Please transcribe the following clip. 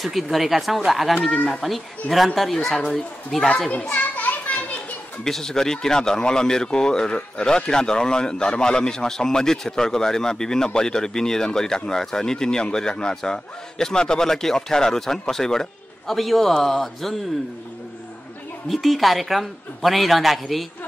सूचित गरेका छौँ र आगामी दिनमा पनि निरन्तर यो सार्वजनिक विधा चाहिँ हुनेछ। विशेष गरी किराँत धर्मावलम्बीहरूको र किराँत धर्मावलम्बीसँग सम्बन्धित क्षेत्रहरूको बारेमा विभिन्न बजेटहरू विनियोजन गरिराख्नु भएको छ, नीति नियम गरिराख्नु भएको छ। यसमा तपाईँलाई केही अप्ठ्याराहरू छन् कसैबाट? अब यो जुन नीति कार्यक्रम बनाइरहँदाखेरि।